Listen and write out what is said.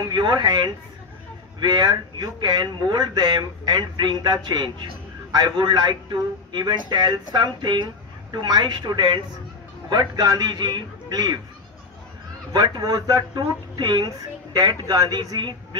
Your hands where you can mold them and bring the change. I would like to even tell something to my students what Gandhiji believed. What was the two things that Gandhiji